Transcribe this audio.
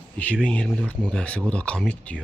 2024 modelse bu da Kamiq diyor.